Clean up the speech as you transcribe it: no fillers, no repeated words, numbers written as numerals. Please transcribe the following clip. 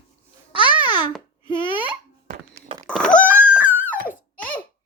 Aa! Hı? Kuş!